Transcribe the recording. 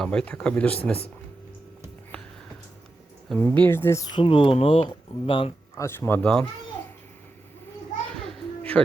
Lambayı takabilirsiniz. Bir de suluğunu ben açmadan şöyle.